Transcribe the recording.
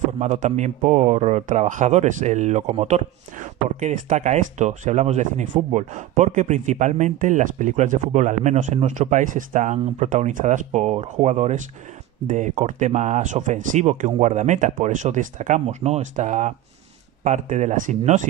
Formado también por trabajadores, el locomotor. ¿Por qué destaca esto si hablamos de cine y fútbol? Porque principalmente las películas de fútbol, al menos en nuestro país, están protagonizadas por jugadores de corte más ofensivo que un guardameta. Por eso destacamos, ¿no?, esta parte de la sinopsis.